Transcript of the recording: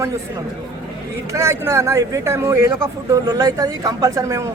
చూస్తున్నారు. ఇట్లనే అవుతున్నది అన్న. ఎవ్రీ టైమ్ ఏదో ఒక ఫుడ్ లొల్లు అవుతుంది కంపల్సరీ. మేము.